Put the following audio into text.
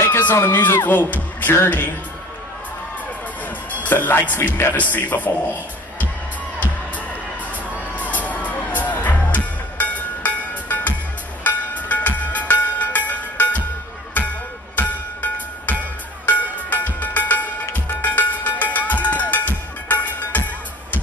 Take us on a musical journey, the likes we've never seen before.